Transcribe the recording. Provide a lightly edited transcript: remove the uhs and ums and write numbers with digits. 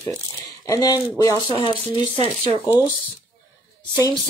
And then we also have some new scent circles. Same.